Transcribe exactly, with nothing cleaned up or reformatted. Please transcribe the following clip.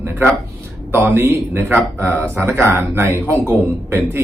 นะครับ ตอนนี้นะครับเอ่อสถานการณ์ในฮ่องกงเป็นที่